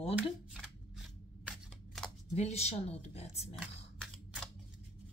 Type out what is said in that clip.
ולשנות בעצמך.